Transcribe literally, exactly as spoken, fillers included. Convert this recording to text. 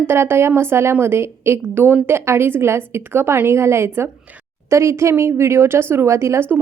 तर आता या मसाल्यामध्ये एक दोन ते अडीच ग्लास इतकं पाणी घालायचं. तर इथे मी व्हिडिओच्या सुरुवातीलाच तुम्हाला.